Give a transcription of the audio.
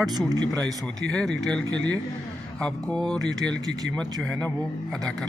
Suit की price होती है। रिटेल के लिए आपको रिटेल की कीमत जो है ना वो अदा करना।